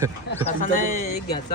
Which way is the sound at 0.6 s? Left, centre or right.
Left.